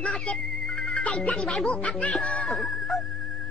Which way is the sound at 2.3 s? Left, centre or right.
Centre.